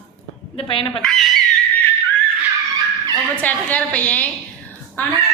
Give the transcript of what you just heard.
இந்த பையனை பார்த்து ரொம்ப சேட்டைக்கார பையன். ஆனால்.